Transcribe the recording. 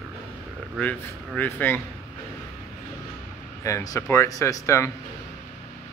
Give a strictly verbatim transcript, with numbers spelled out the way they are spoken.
Roof, roofing and support system.